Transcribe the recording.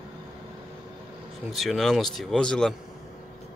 Funkcionalnosti vozila.